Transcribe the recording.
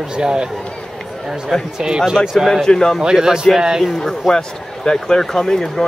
Aaron's got tape. I'd like to mention by Jan Keating request that Claire Cumming is going.